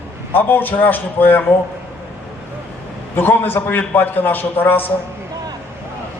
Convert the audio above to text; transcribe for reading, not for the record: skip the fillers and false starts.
Або вчорашню поему "Духовний заповіт батька нашого Тараса".